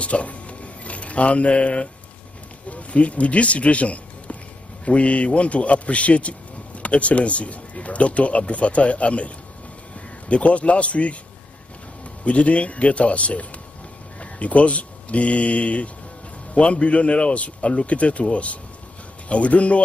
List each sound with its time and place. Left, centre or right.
0.0 s speech: left
12.3 s speech: left